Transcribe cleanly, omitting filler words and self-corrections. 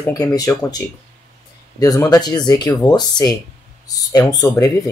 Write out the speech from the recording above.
Com quem mexeu contigo. Deus manda te dizer que você é um sobrevivente.